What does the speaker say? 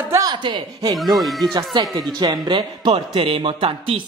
Guardate! E noi il 17 dicembre porteremo tantissimi.